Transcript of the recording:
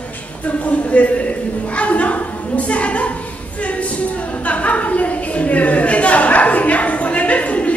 تلقوا المعاونه، المساعدة في الطاقم الإدارة. وعلى بالكم.